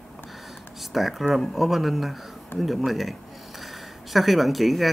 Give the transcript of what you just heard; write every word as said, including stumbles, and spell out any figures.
Start Room Opening, ứng dụng là vậy. Sau khi bạn chỉ ra.